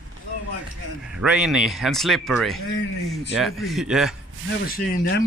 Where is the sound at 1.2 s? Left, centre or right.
Centre.